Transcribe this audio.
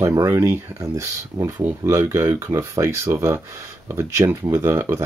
Pimoroni, and this wonderful logo kind of face of a gentleman with a